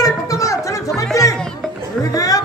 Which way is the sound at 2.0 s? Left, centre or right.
Left.